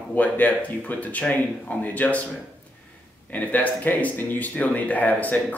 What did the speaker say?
What depth you put the chain on the adjustment. And if that's the case, then you still need to have a second.